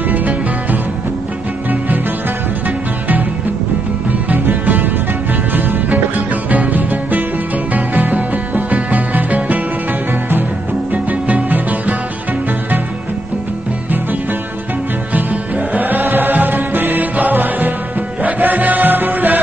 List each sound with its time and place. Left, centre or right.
0.1 s music: right
4.1 s music: right
10.9 s music: right
15.7 s music: right